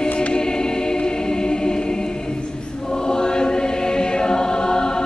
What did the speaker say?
For they are.